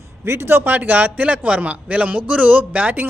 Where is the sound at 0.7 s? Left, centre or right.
Right.